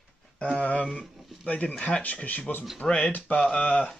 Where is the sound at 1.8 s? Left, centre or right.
Left.